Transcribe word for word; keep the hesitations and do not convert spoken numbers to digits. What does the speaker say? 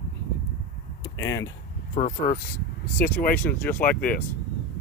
And for, for situations just like this.